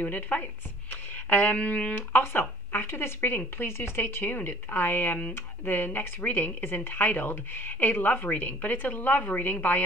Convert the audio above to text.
In advance. Also, after this reading, please do stay tuned. The next reading is entitled A Love Reading, but it's a love reading by